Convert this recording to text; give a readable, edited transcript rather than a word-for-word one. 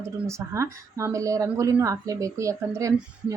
ಸಹ. ಆಮೇಲೆ ರಂಗೋಲಿನೂ ಹಾಕಲೇಬೇಕು, ಯಾಕಂದರೆ.